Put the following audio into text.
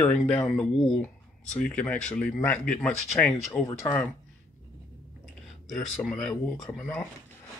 Tearing down the wool so you can actually not get much change over time. There's some of that wool coming off.